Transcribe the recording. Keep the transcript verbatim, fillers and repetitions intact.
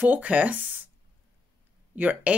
Focus your